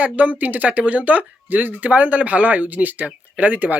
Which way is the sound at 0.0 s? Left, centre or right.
Right.